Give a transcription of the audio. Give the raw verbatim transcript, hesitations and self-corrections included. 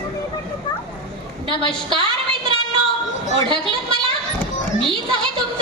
नमस्कार मित्रांनो, ओळखलं मला? मीच आहे.